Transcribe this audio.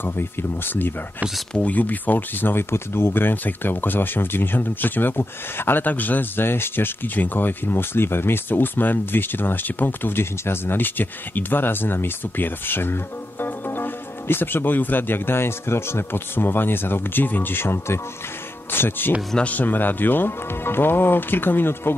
Filmu Sliver. Zespołu UB40 z nowej płyty długogrającej, która ukazała się w 1993 roku, ale także ze ścieżki dźwiękowej filmu Sliver. Miejsce ósme, 212 punktów, 10 razy na liście i 2 razy na miejscu pierwszym. Lista przebojów Radia Gdańsk, roczne podsumowanie za rok 93 w naszym radiu, bo kilka minut po